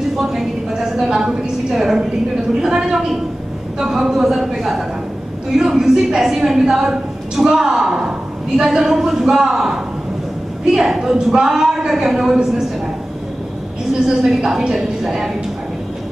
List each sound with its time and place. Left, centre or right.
0.2 s a woman's voice: centre
14.0 s a woman's voice: centre